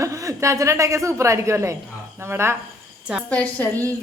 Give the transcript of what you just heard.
ചാച്ചനുണ്ടാക്കിയ super ആയിരിക്കും അല്ലേ? നമ്മുടെ സ്പെഷ്യൽ.